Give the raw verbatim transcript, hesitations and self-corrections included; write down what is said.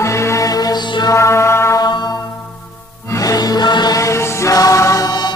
Indonesia. Indonesia.